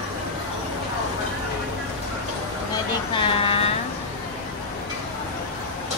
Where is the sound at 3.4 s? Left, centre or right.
Centre.